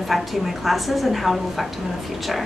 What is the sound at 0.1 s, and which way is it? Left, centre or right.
A woman's voice, centre.